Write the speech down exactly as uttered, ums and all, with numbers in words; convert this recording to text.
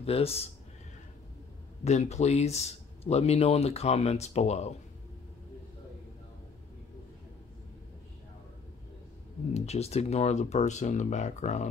This, then please let me know in the comments below. Just ignore the person in the background.